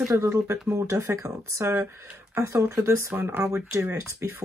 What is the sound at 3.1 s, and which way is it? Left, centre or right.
Speech, right.